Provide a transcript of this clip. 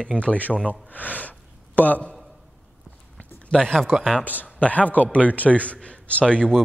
English or not. But they have got apps, they have got Bluetooth, so you will